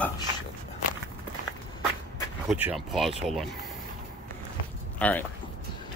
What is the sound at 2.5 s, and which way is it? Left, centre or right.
Speech, centre.